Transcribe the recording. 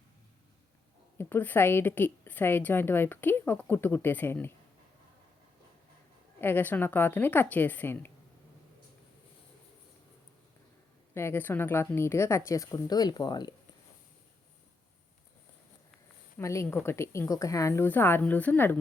ఇప్పుడు side joint వైపుకి ఒక కుట్టు కుట్టేసేయండి. ఎగస్ట్రా ఉన్న క్లాత్ని కట్ చేసేయండి. ఎగస్ట్రా ఉన్న క్లాత్ నీట్గా కట్ చేసుకుంటూ వెళ్ళిపోవాలి. మళ్ళీ ఇంకొక hand loose, arm loose, నడుము.